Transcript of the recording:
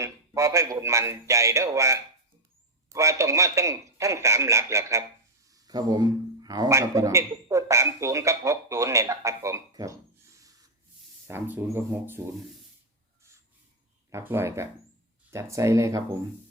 พอไพบุญมั่นใจเด้อว่าต้องมาทั้งสามหลักล่ะครับ ครับผมเอา มัน ครับพี่น้อง ที่สุดคือ30กับ60เนี่ยนะครับผม ครับ30กับ60หลักร้อยก็จัดใส่เลยครับผม